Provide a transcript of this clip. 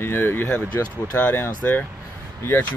You have adjustable tie downs there. You got your